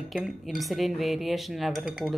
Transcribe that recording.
Insulin variation അവർ കൂടുതൽ.